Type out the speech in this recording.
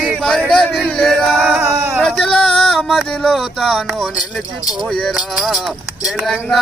పరిడవిల్లెరా, ప్రజల మదిలో తాను నిలిచిపోయెరా. తెలంగాణ.